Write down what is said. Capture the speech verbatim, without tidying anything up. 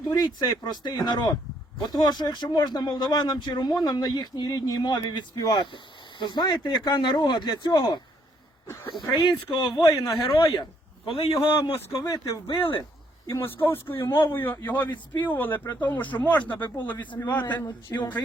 Дуріть цей простий народ. Бо того, що якщо можна молдаванам чи румунам на їхній рідній мові відспівати, то знаєте, яка наруга для цього українського воїна-героя, коли його московити вбили і московською мовою його відспівували, при тому, що можна би було відспівати і українською.